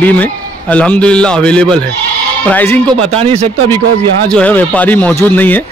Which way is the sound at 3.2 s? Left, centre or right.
Right.